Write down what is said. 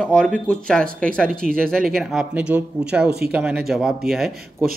और भी कुछ कई सारी चीज़ें हैं, लेकिन आपने जो पूछा है उसी का मैंने जवाब दिया है।